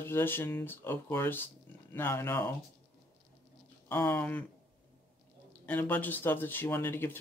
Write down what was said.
Possessions, of course, now I know. And a bunch of stuff that she wanted to give to